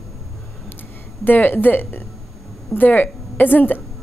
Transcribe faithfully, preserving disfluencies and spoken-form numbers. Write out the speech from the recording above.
There, the, there isn't.